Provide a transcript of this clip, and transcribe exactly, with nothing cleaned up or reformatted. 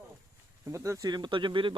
Simot na, silin mo to dyan bilid.